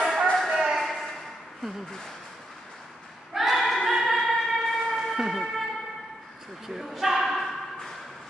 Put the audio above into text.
Perfect. Run, run, run, run, run, run, run, run. So cute.